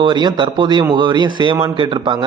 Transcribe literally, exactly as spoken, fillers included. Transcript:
முகவரியும் தற்போதைய முகவரியும் சேமான்னு கேட்டிருப்பாங்க.